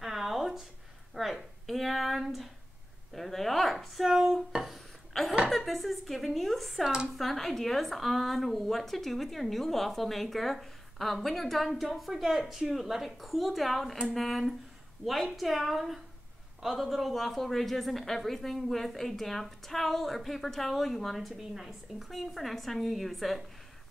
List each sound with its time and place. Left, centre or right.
0.0 s a sound: centre
3.2 s a woman's voice: centre
5.1 s a woman's voice: centre
6.8 s speech: centre
7.2 s a woman's voice: centre